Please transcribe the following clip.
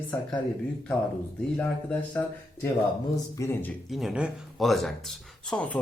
Sakarya Büyük Taarruz değil arkadaşlar. Cevabımız 1. İnönü olacaktır. Son soru.